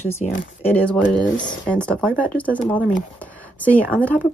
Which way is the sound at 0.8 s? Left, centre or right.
Centre.